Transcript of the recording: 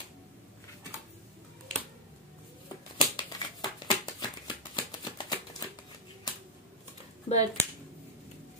But